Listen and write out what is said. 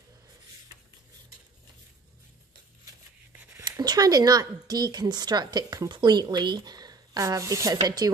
I'm trying to not deconstruct it completely because I do